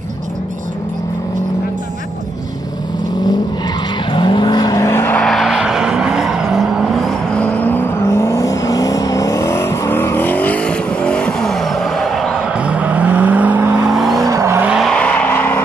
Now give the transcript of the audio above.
(no speech)